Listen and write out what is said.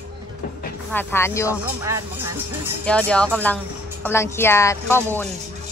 มาตรฐานอยู่ เดี๋ยวกำลังเคลียร์ข้อมูล